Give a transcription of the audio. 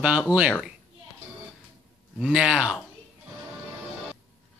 About Larry. Now.